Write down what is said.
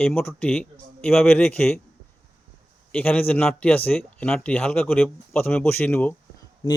এই মোটরটি এভাবে রেখে এখানে যে নাটটি আছে, এই নাটটি হালকা করে প্রথমে বসিয়ে নেব। নিয়ে।